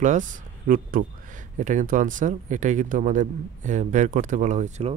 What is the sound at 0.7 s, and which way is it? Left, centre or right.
Speech, right.